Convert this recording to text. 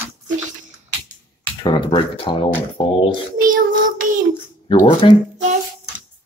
Try not to break the tile when it falls. We are working. You're working? Yes.